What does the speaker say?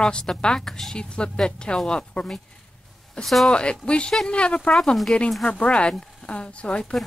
Across the back, she flipped that tail up for me. So we shouldn't have a problem getting her bred. So I put